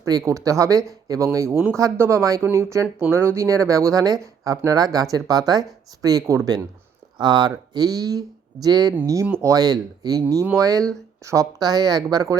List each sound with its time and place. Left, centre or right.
0.0 s speech: right
7.2 s speech: right